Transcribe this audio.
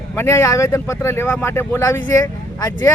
મને અહીં આવેદનપત્ર લેવા માટે બોલાવી છે. આ જે